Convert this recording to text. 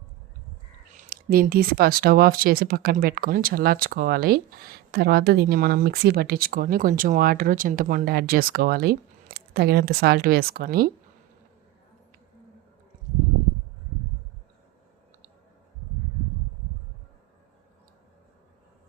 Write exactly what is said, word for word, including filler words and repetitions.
దీన్ని తీసి first stove off చేసి పక్కన పెట్టుకొని చల్లార్చుకోవాలి. తర్వాత దీన్ని మనం మిక్సీ పట్టించుకొని కొంచెం వాటరు, చింతపండు యాడ్ చేసుకోవాలి. తగినంత సాల్ట్ వేసుకొని.